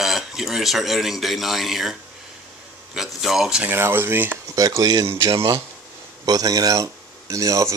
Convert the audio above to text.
Getting ready to start editing day 9 here. Got the dogs hanging out with me, Beckley and Gemma, both hanging out in the office.